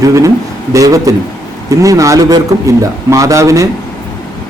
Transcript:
ഗുരുവിനും ദൈവത്തിനും. ഇന്നീ നാലുപേർക്കും ഇല്ല. മാതാവിനെ.